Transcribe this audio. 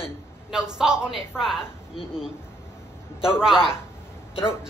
No salt on that fry. Mm-mm. Throat dry. Throat.